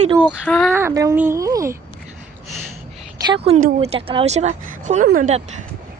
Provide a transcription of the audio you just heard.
ดูค่ะไปตรงนี้ แค่คุณดูจากเราใช่ปะคุณก็เหมือนแบบ